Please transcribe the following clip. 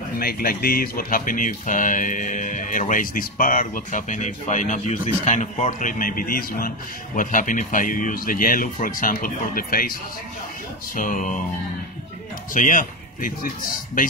Make like this, what happen if I erase this part, what happen if I not use this kind of portrait, maybe this one, what happen if I use the yellow, for example, for the faces. So yeah, it's basically.